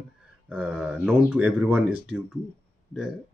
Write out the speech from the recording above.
Known to everyone is due to the